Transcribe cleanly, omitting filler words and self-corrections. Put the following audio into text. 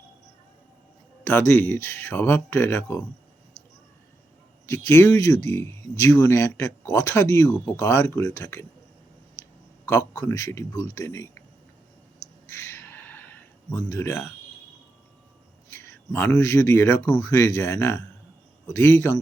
তাদের স্বভাবটা এরকম যে কেউ যদি জীবনে একটা কথা দিয়ে উপকার করে থাকেন, কখনো সেটি ভুলতে নেই। বন্ধুরা, মানুষ যদি এরকম হয়ে যায় না, অধিকাংশ।